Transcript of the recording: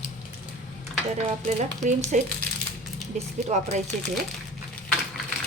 तर आपल्याला क्रीमसहित बिस्किट वापरायचे ते.